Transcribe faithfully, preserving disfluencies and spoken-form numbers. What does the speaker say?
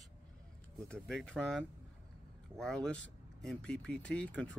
With the Victron wireless M P P T control.